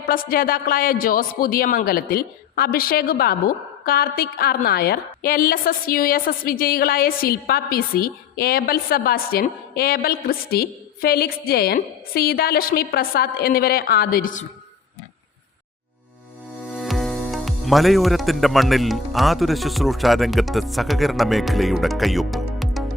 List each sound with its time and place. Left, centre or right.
0.0 s a woman's voice: left
16.7 s speech: centre